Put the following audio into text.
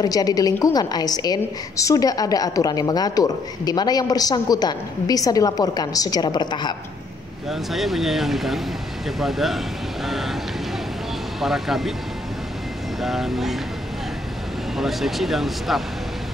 Terjadi di lingkungan ASN, sudah ada aturan yang mengatur, di mana yang bersangkutan bisa dilaporkan secara bertahap. Dan saya menyayangkan kepada para kabid dan kepala seksi dan staf.